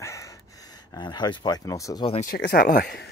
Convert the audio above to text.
And hose pipe and all sorts of other things. Check this out, look.